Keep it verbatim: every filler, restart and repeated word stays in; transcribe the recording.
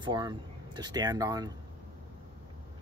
To stand on.